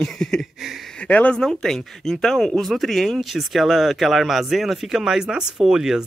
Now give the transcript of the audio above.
Elas não têm. Então, os nutrientes que ela armazena fica mais nas folhas.